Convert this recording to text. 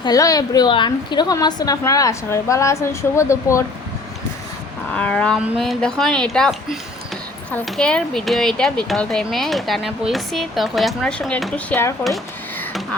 Hello everyone, কীরকম আছেন আপনারা? আশা করি ভালো আছেন। শুভ দুপুর। আর আমি দেখুন, এটা কালকের ভিডিও, এটা বিকাল টাইমে এখানে বইছি, তো হয়ে আপনার সঙ্গে একটু শেয়ার করি।